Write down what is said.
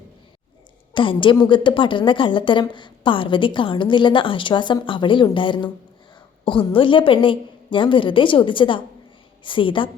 തന്റെ മുഖത്ത് പടർന്ന കള്ളത്തരം പാർവതി കാണുന്നില്ലെന്ന ആശ്വാസം അവളിലുണ്ടായിരുന്നു. ഒന്നുമില്ല പെണ്ണെ, ഞാൻ വെറുതെ ചോദിച്ചതാ. സീത.